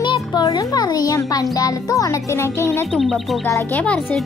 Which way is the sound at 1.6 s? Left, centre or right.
Left.